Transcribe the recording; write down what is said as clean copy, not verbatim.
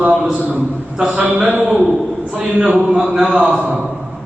അലൈഹി വസല്ലം, തഖല്ലലു ഫഇന്നഹു നദാഫ.